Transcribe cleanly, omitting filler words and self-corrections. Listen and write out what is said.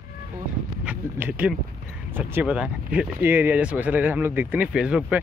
लेकिन सच्ची बताएं ये एरिया जैसे वैसे लग रहा है हम लोग देखते नहीं फेसबुक पे।